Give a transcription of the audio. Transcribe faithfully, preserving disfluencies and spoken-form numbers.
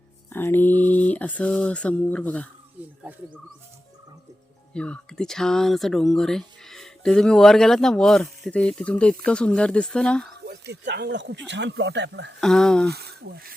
आणि असं समोर बघा, हे बघा किती छान असं डोंगर आहे. ते तुम्ही वर गेलात ना वर, तिथे तिथून तर इतकं सुंदर दिसतं ना. वरती चांगला खूप छान प्लॉट आहे आपला. हां.